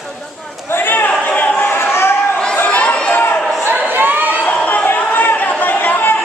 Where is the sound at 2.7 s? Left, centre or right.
Left.